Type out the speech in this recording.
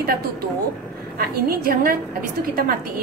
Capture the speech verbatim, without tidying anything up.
Kita tutup. Nah, ini jangan, habis itu kita matiin.